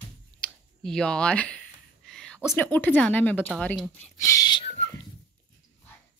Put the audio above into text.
यार उसने उठ जाना है, मैं बता रही हूँ।